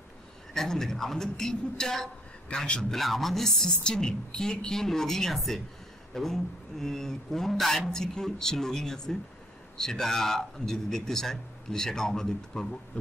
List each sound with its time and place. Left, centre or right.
0.6 s speech: centre
2.9 s speech: centre
12.9 s heart murmur: left